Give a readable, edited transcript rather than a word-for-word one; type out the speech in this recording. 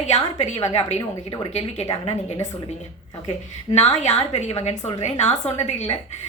யார் பெரியவங்க அப்படின்னு உங்ககிட்ட ஒரு கேள்வி கேட்டாங்கன்னா நீங்கள் என்ன சொல்லுவீங்க? ஓகே, நான் யார் பெரியவங்கன்னு சொல்கிறேன். நான் சொன்னது இல்லை.